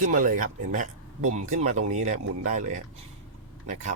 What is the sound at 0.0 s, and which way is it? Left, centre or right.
Speech, right.